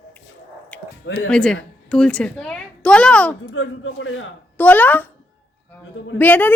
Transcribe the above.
এই যে তুলছে, তোলো তোলো, বেঁধে।